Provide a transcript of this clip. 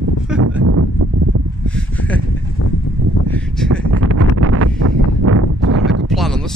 Trying to make a plan on the